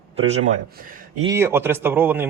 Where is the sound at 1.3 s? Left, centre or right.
Centre.